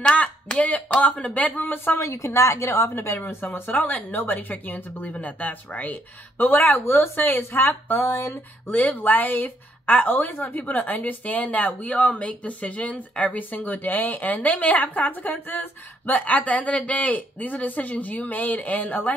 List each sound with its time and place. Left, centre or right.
0.0 s a sound: left
0.8 s a woman's voice: left
2.0 s a woman's voice: left
2.9 s speech: left
3.3 s a woman's voice: left
8.1 s speech: left
8.6 s a woman's voice: left